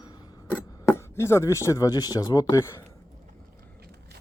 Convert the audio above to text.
I za 220 zł.